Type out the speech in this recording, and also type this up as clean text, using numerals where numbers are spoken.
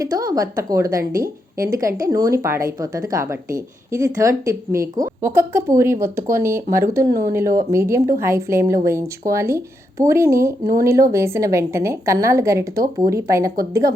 తో వత్తకూడదండి, ఎందుకంటే నూనె పాడైపోతుంది కాబట్టి. ఇది థర్డ్ టిప్ మీకు. ఒక్కొక్క పూరి ఒత్తుకొని మరుగుతున్న నూనెలో medium to high ఫ్లేమ్లో వేయించుకోవాలి. పూరిని నూనెలో వేసిన వెంటనే కన్నాల గరిటతో పూరి పైన కొద్దిగా